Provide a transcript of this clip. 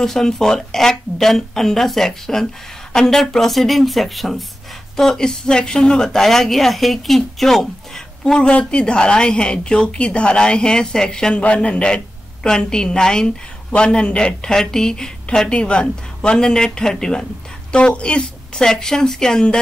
For act done under preceding sections. तो इस section में बताया गया है कि जो पूर्ववर्ती धाराएं हैं, जो कि धाराएं हैं सेक्शन 129, 130, 31, 131, तो इस सेक्शंस के अंदर।